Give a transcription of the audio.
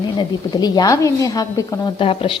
ಎಣ್ಣೆನ ದೀಪದಲ್ಲಿ ಯಾವ ಎಣ್ಣೆ ಹಾಕಬೇಕು ಅನ್ನುವಂತಹ ಪ್ರಶ್ನೆ.